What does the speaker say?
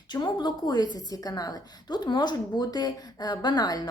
Чому блокуються ці канали? Тут можуть бути банально.